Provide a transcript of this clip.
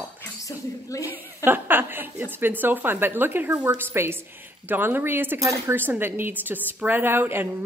Absolutely. It's been so fun. But look at her workspace. Dawn Laree is the kind of person that needs to spread out and